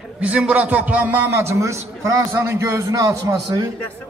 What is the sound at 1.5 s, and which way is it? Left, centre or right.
A man's voice, right.